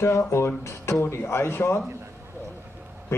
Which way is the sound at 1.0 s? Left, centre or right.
Left.